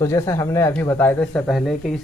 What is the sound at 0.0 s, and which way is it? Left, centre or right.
A man's voice, centre.